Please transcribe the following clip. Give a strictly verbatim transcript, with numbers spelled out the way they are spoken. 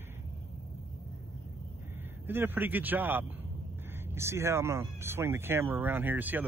They did a pretty good job. You see how I'm gonna swing the camera around here. You see how the